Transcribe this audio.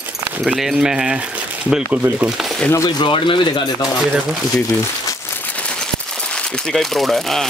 Plane में है। बिल्कुल बिल्कुल। इसमें कुछ ब्रॉड में भी दिखा देता हूँ ये देखो। जी जी, इसी का ही ब्रॉड है। हाँ।